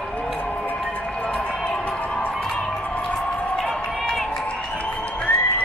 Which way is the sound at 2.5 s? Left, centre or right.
Left.